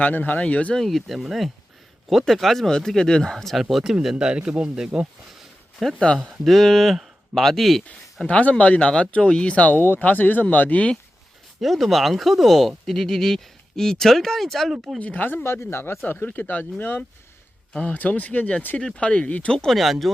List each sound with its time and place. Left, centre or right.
0.0 s speech: left
0.7 s speech: centre
3.6 s speech: centre
5.8 s speech: centre
8.3 s speech: left
9.7 s speech: left
10.0 s speech: left
11.6 s speech: centre
14.9 s speech: left
15.4 s speech: left
19.5 s speech: centre
19.7 s speech: centre